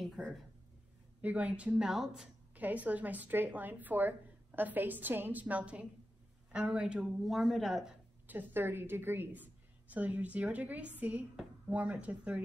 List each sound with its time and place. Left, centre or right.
1.2 s speech: centre
2.5 s a woman's voice: centre
8.3 s a woman's voice: right